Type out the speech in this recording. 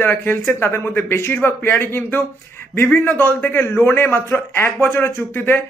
যারা খেলছেন তাদের মধ্যে বেশিরভাগ প্লেয়ারই কিন্তু বিভিন্ন দল থেকে লোনে মাত্র এক বছরের চুক্তিতে।